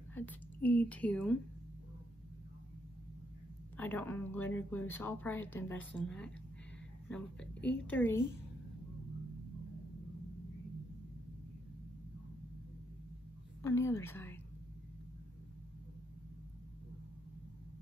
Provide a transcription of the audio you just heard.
That's E2. I don't own glitter glue, so I'll probably have to invest in that. And I'll put E3 on the other side.